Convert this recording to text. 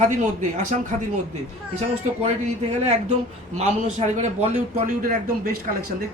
খাদির মধ্যে, আসাম খাদির মধ্যে এই সমস্ত কোয়ালিটি নিতে গেলে একদম মামুনের শাড়ি করে বলিউড টলিউডের একদম বেস্ট কালেকশন।